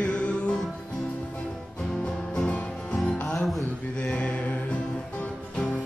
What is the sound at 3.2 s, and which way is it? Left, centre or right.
Music, centre.